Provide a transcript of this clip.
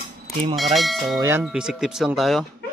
Okay mga ka-ride, so ayan, basic tips lang tayo.